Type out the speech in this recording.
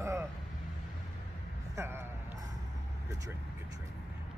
Good training, good training.